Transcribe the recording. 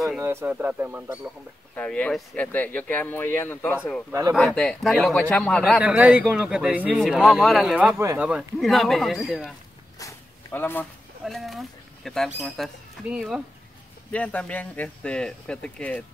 No, eso se trata de mandar los hombres. Está bien. Pues sí. Yo quedé muy yendo entonces. Dale, pues. Ahí lo cochamos al rato. Ready con lo que te dijimos. Simón, órale, va pues. Va, pues. No, este va. Hola, amor. Hola, mi amor. ¿Qué tal? ¿Cómo estás? Bien, ¿y vos? Bien, también. Fíjate que